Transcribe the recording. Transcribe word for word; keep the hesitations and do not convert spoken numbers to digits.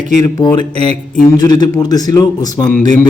একের পর এক ইনজুরিতে পড়তেছিল ওসমান দেমবেলে।